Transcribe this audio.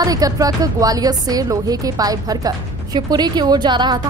एक ट्रक ग्वालियर से लोहे के पाइप भरकर शिवपुरी की ओर जा रहा था।